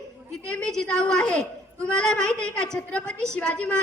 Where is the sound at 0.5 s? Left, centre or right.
Centre.